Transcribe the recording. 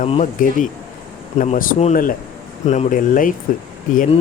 நம்ம கதி, நம்ம சூழ்நிலை, நம்முடைய லைஃபு என்ன.